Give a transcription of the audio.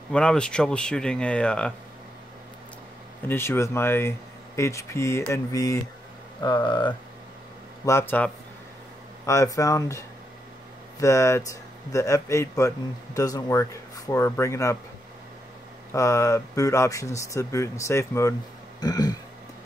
When I was troubleshooting an issue with my HP Envy laptop, I found that the F8 button doesn't work for bringing up boot options to boot in safe mode.